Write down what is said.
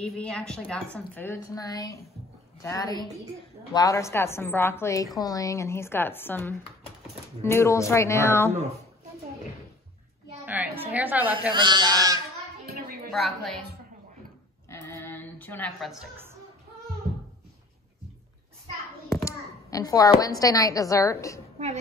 Evie actually got some food tonight. Daddy. Wilder's got some broccoli cooling, and he's got some noodles right now. All right, so here's our leftovers of that. Broccoli and 2.5 breadsticks. And for our Wednesday night dessert,